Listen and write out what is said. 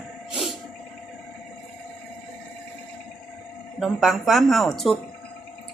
ขนมปังฟาร์มเฮาส์ชุบ